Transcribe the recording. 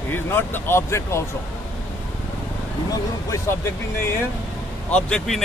He is not the object also. Bimal Gurung कोई subject भी नहीं है, ऑब्जेक्ट भी नहीं।